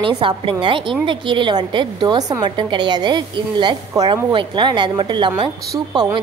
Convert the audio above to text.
சாப்பிடுங்க. இந்த கீரையில் வந்துட்டு தோசை மட்டும் கிடையாது, இதில் குழம்பும் வைக்கலாம். அண்ட் அது மட்டும் இல்லாமல் சூப்பாகவும்.